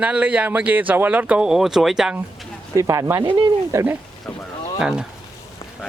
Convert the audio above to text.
นั้นหรือยังเมื่อกี้สวรสก็โอ้สวยจังที่ผ่านมานี่นี่ตรงนี้ นั่นน่ะ